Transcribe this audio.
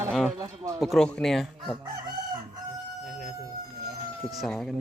ปกรគ្នាครับ ปรึกษากัน.